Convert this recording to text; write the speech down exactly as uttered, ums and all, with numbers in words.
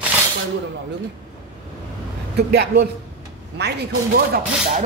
Quay luôn lò nướng này. Cực đẹp luôn. Máy thì không vỡ dọc hết bể.